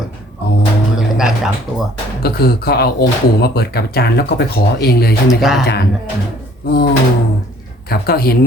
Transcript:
อ๋อ มันก็ได้สามตัว ก็คือเขาเอาองค์ปู่มาเปิดกับอาจารย์แล้วก็ไปขอเองเลยใช่ไหมครับอาจารย์ โอ้ ครับก็เห็น